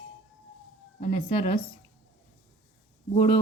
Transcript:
અને સરસ ગોળો.